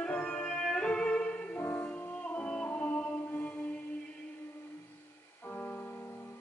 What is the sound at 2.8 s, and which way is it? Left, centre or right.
Mantra, left.